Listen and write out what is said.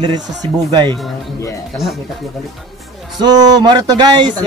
Diri sa Sibugay. Yes. Kana may tatlo balik. So, maro to guys.